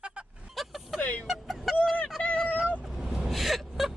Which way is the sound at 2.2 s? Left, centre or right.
Left.